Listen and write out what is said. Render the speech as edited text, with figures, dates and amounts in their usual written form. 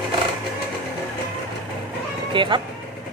โอเคครับ